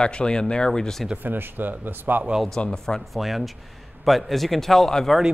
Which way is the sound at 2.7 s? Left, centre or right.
Centre.